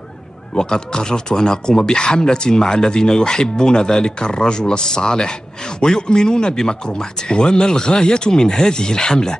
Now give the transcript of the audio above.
وقد قررت أن أقوم بحملة مع الذين يحبون ذلك الرجل الصالح ويؤمنون بمكرماته. وما الغاية من هذه الحملة؟